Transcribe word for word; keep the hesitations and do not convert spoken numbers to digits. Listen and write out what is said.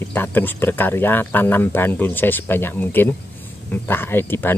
Kita terus berkarya, tanam bahan bonsai sebanyak mungkin, entah I D bahan.